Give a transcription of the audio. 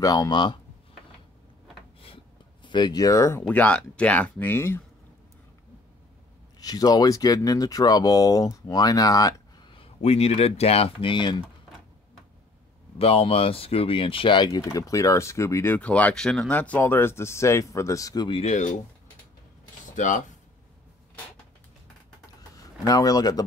Velma figure. We got Daphne. She's always getting into trouble. Why not? We needed a Daphne and Velma, Scooby, and Shaggy to complete our Scooby-Doo collection. And that's all there is to say for the Scooby-Doo stuff. Now we're going to look at the